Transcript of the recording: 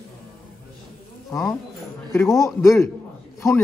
그리고 늘 손.